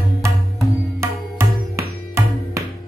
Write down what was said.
(no speech)